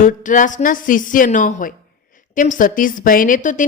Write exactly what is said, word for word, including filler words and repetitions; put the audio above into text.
ધૃતરાષ્ટ્રના શિષ્ય ન હોય તેમ સતીશભાઈને તો.